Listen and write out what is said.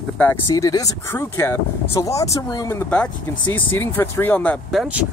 The back seat, it is a crew cab, so lots of room in the back. You can see seating for three on that bench.